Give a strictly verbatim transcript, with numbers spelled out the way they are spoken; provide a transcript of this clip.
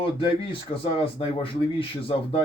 Для війська зараз найважливіші завдання.